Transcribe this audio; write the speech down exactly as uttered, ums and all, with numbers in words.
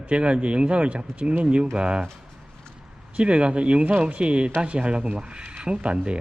제가 이제 영상을 자꾸 찍는 이유가 집에 가서 영상 없이 다시 하려고 하면 아무것도 안 돼요.